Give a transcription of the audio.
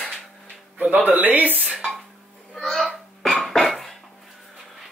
But not the least,